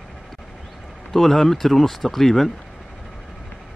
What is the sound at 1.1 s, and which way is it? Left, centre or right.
Speech, centre.